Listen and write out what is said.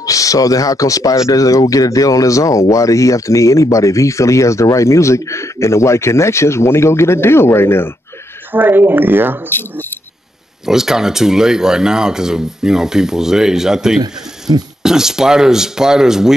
So then how come Spider doesn't go get a deal on his own? Why did he have to need anybody? If he feel he has the right music and the right connections, won't he go get a deal right now? Yeah. Well, it's kind of too late right now because of, you know, people's age. I think Spider's.